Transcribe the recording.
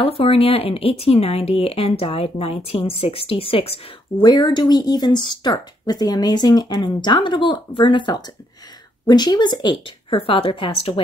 California in 1890 and died 1966. Where do we even start with the amazing and indomitable Verna Felton? When she was 8, her father passed away.